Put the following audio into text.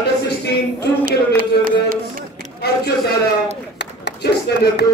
Under 16, 2 kilometer girls, Archa Sara, chest number 2.